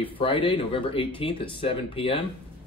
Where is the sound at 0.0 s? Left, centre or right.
Centre.